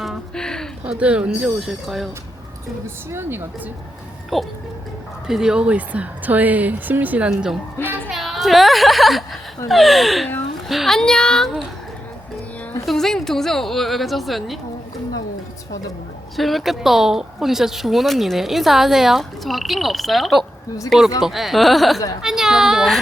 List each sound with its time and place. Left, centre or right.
0.3 s a sound: centre
0.9 s speech: centre
2.8 s a woman's voice: right
4.3 s a woman's voice: centre; by 7.3 s right
7.8 s music: left
8.1 s a woman's voice: centre
12.8 s a woman's voice: centre
16.4 s a woman's voice: centre